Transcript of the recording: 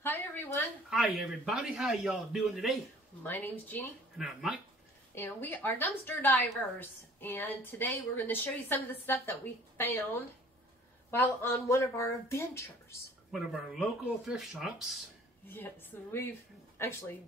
Hi everyone. Hi everybody. How y'all doing today? My name's Jeannie. And I'm Mike. And we are Dumpster Divers. And today we're going to show you some of the stuff that we found while on one of our adventures. One of our local thrift shops. Yes, we've actually